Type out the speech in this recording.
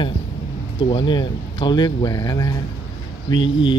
ตั๋วเนี่ยเขาเรียกแหวนะฮะ VE.